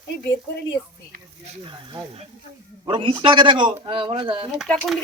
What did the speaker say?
এই বের করে নিয়ে এসছে। ওর মুখটাকে দেখো। মুখটা কোন দিকে?